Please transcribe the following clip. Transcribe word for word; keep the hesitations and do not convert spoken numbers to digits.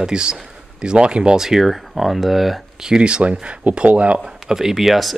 These, these locking balls here on the Q D Sling will pull out of A B S.